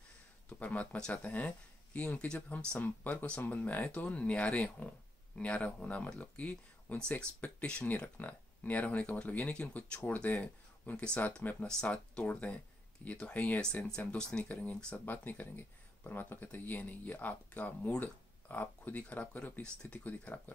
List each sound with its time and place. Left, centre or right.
0.6 s speech: centre
1.2 s speech: left
2.8 s speech: left
15.0 s speech: left